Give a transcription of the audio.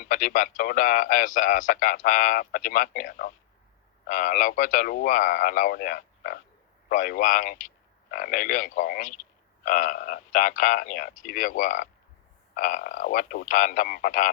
ปฏิบัติโสดาสกทาปฏิมรรคเนี่ยเนาะ เราก็จะรู้ว่าเราเนี่ย ปล่อยวาง ในเรื่องของ จาคะเนี่ยที่เรียกว่า วัตถุทานธรรมทาน